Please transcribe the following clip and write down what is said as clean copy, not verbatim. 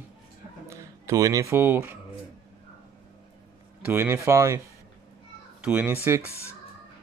24، 25، 26.